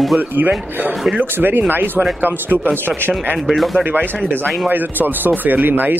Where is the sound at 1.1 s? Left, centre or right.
Right.